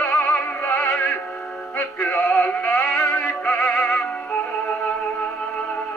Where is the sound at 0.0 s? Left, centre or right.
Centre.